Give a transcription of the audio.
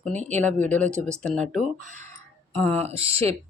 ఇలా వీడియోలో చూపిస్తున్నట్టు షేప్.